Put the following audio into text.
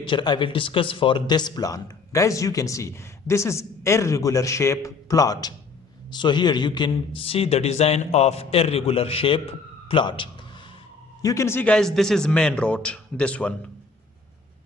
I will discuss for this plan. Guys, you can see this is irregular shape plot. So here you can see the design of irregular shape plot. You can see guys, this is main road, this one.